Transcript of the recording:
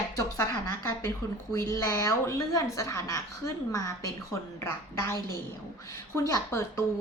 จบสถานะการเป็นคนคุยแล้วเลื่อนสถานะขึ้นมาเป็นคนรักได้แล้ว คุณอยากเปิดตัว